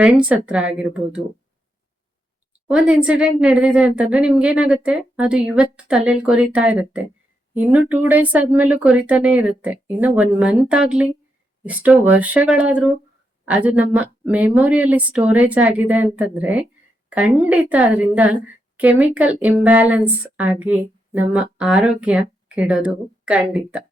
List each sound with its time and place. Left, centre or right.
0.0 s speech: centre
2.6 s speech: centre